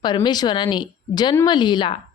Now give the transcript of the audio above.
परमेश्वराने जन्म लिहिला.